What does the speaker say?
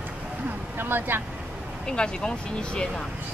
敢无食？应该是讲新鲜啊。